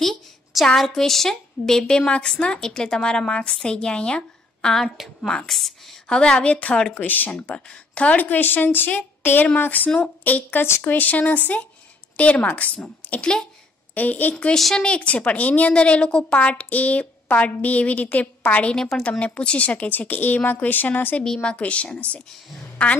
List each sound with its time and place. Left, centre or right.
0.0 s a woman's voice: centre; by 14.3 s left
14.3 s a woman's voice: centre
14.9 s a woman's voice: centre
21.2 s a woman's voice: centre